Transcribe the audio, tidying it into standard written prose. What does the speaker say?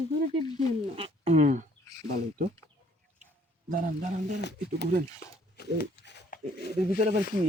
জোরে টিপ দিন না। ভালোই তো। দাঁড়ান দাঁড়ান দাঁড়ান, একটু ঘুরেন। এটার ভিতরে আবার কি?